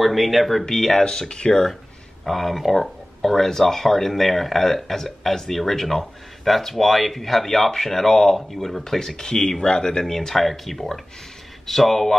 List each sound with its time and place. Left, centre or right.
0.0 s speech: centre
0.7 s speech: centre
2.2 s speech: centre